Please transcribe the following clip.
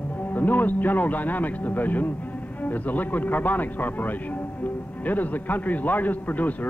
The newest General Dynamics division is the Liquid Carbonics Corporation. It is the country's largest producer